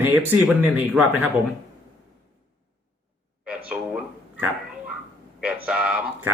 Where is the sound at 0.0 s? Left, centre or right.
Centre.